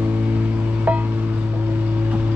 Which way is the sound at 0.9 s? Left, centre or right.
Right.